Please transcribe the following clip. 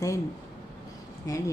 ส้น และเหรียญ